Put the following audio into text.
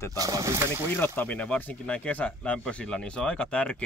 Vaan kyllä se niinku irrottaminen, varsinkin näin kesälämpöisillä, niin se on aika tärkeä.